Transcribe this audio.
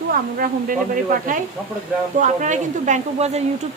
আমরা home delivery পাঠাই। তো আপনারা কিন্তু ব্যাংকক বাজার ইউটিউব।